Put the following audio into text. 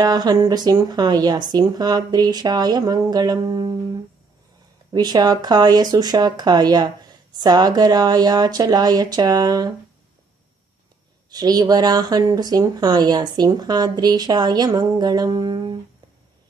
ವರಾಹನೃಸಿಂಹಾಯ ಸಿಂಹಾದ್ರೀಶಾಯ ಮಂಗಳಂ. ವಿಶಾಖಾಯ ಸುಶಾಖಾಯ ಸಾಗರಾಯಾಚಲಾಯ ಚ. ಶ್ರೀವರಾಹನೃಸಿಂಹಾಯ ಸಿಂಹಾದ್ರೀಶಾಯ ಮಂಗಳಂ.